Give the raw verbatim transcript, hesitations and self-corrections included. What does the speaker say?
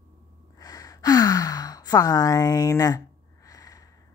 Fine.